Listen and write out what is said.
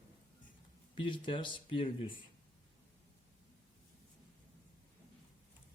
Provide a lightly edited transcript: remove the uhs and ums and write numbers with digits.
Bir ters, bir düz.